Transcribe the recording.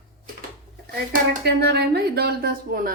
Correct എന്ന് പറയുമ്പോൾ ഇതുപോലത്തെ സ്പൂണാണ്.